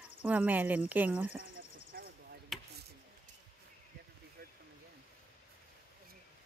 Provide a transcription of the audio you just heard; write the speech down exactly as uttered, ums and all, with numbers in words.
ว่าแม่เล่นเก่งว่าซั่น Sign up for paragliding or something. Never be heard from again.